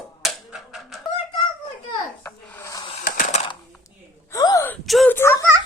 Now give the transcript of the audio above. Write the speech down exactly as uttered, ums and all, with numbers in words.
Gördün?